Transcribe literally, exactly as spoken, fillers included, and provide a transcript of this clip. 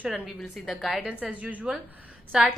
And we will see the guidance as usual. Starting.